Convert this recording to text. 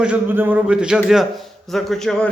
Ми зараз будемо робити? Зараз я закочегарю.